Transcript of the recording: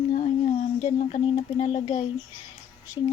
Nga, ayan. Diyan lang kanina pinalagay. Kasi nga,